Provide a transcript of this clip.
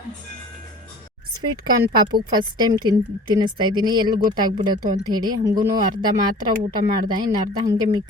Sweet corn ಪಾಪುಗೆ first time ತಿನ್ನಿಸ್ತಾ ಇದ್ದೀನಿ. ಎಲ್ಲಿ ಗೊತ್ತಾಗ್ಬಿಡುತ್ತೋ ಅಂಥೇಳಿ. ಹಂಗೂ ಅರ್ಧ ಮಾತ್ರ ಊಟ ಮಾಡ್ದೆ, ಇನ್ನು ಅರ್ಧ ಹಾಗೆ.